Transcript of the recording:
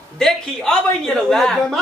देखी अब नहीं रउआ।